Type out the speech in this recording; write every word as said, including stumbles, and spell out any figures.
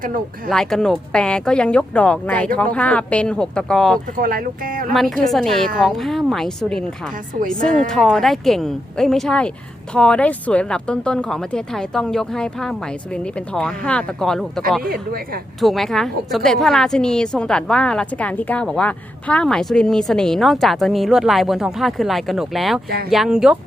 กนกค่ะ ลายกระหนกแต่ก็ยังยกดอกในท้องผ้าเป็นหกตะกอ หกตะกอลายลูกแก้วแล้ว มันคือเสน่ห์ของผ้าไหมสุรินทร์ค่ะ ค่ะสวยมาก ซึ่งทอได้เก่ง เอ้ยไม่ใช่ ทอได้สวยระดับต้นๆของประเทศไทยต้องยกให้ผ้าไหมสุรินทร์นี่เป็นทอห้าตะกอหรือหกตะกอ อันนี้เห็นด้วยค่ะ ถูกไหมคะ หกตะกอ สมเด็จพระราชินีทรงตรัสว่ารัชกาลที่ เก้า บอกว่าผ้าไหมสุรินทร์มีเสน่ห์นอกจากจะมีลวดลายบนท้องผ้าคือลายกระหนกแล้ว จ้ะ ยังยก